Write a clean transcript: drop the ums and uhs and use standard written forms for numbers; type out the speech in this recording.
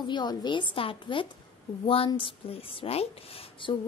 We always start with ones place, right? So